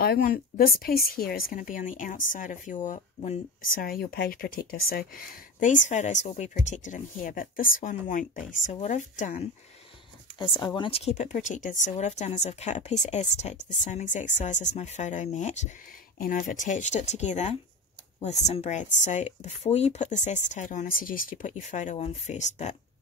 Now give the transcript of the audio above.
I want this piece here is going to be on the outside of your page protector. So these photos will be protected in here, but this one won't be. So what I've done is I wanted to keep it protected. So what I've done is I've cut a piece of acetate to the same exact size as my photo mat, and I've attached it together with some brads. So before you put this acetate on, I suggest you put your photo on first, but